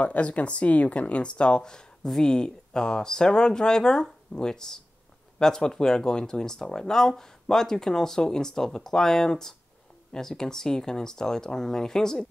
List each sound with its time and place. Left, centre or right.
0.0 s speech: left; by 12.3 s centre